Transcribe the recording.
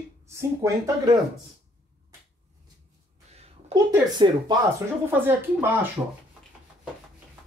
50 gramas. O terceiro passo, eu já vou fazer aqui embaixo, ó.